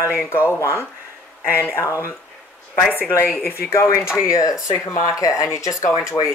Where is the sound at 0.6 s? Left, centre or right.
Left.